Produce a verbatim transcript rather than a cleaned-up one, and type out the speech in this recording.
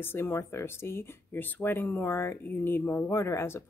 More thirsty, you're sweating more, you need more water as opposed